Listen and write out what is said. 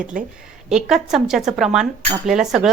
घेतले. एकाच चमच्याचं प्रमाण आपल्याला सगळं.